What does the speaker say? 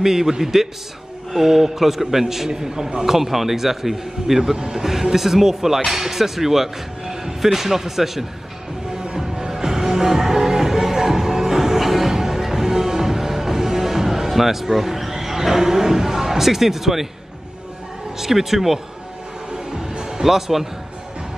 Me would be dips or close grip bench. Anything compound. Compound, exactly. This is more for like accessory work, finishing off a session. Nice, bro. 16 to 20. Just give me two more. Last one.